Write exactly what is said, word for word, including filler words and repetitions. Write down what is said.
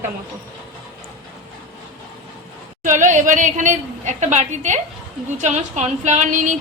মতো। চলো, এবারে এখানে একটা বাটিতে দু চামচ কর্নফ্লাওয়ার নিয়ে নিচ্ছি।